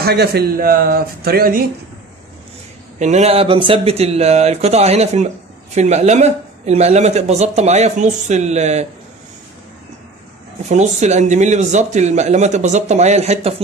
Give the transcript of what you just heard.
حاجة في الطريقة دي ان أنا ابقى مثبت القطعة هنا في المقلمه، المقلمه تبقى ظابطة معايا في نص الاندميلي بالظبط، المقلمه تبقى ظابطة معايا الحتة في.